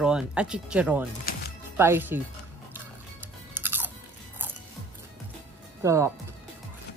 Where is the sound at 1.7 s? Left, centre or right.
Centre.